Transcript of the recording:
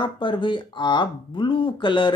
पर भी आप ब्लू कलर।